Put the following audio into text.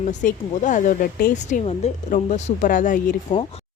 நம்ம சேர்க்கும்போது அதோட டேஸ்ட்டே வந்து ரொம்ப சூப்பராக தான் இருக்கும்.